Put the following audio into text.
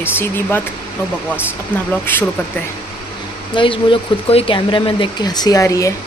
सीधी बात, नो बकवास, अपना ब्लॉग शुरू करते हैं। गाइस मुझे खुद को ही कैमरे में देख के हंसी आ रही है।